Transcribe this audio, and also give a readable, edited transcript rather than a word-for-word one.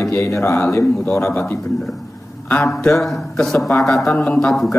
Kiai ini ra alim utawa ora pati bener. Ada kesepakatan mentabukan.